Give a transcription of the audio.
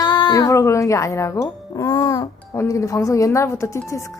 일부러 그러는 게 아니라고? 어. 언니 근데 방송 옛날부터 티티스크.